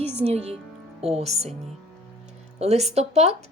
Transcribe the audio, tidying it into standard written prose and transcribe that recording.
Пізньої осені. Листопад.